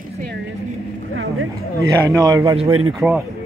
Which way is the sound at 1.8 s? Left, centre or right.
Centre.